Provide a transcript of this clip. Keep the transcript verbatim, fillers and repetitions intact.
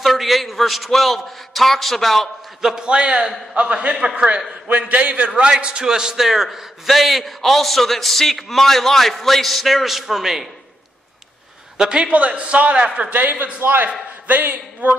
thirty-eight and verse twelve talks about the plan of a hypocrite when David writes to us there, they also that seek my life lay snares for me. The people that sought after David's life, they were